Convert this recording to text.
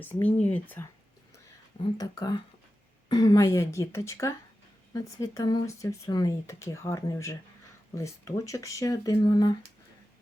Змінюється. Ось така моя діточка на цвітоносі. Все, у неї такий гарний вже листочок ще один вона.